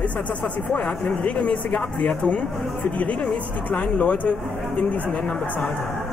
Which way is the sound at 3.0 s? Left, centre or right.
Left.